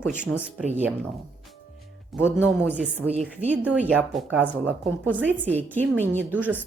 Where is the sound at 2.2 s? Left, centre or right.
Centre.